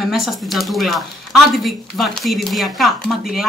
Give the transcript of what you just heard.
Μέσα στην τσαντούλα αντιβακτηριδιακά μαντιλάκια.